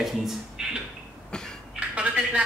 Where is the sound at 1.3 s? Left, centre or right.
Centre.